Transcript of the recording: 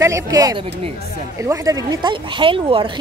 السلق بكام؟ الواحدة بجنيه السنة. الواحدة بجنيه. طيب حلو ورخيص.